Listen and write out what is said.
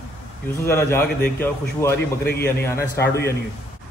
यूसुफ ज़रा जाके देख के आओ, खुशबू आ रही है बकरे की या नहीं, आना स्टार्ट हुई या नहीं हुई।